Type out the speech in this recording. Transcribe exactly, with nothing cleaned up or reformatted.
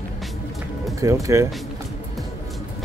Okay, okay.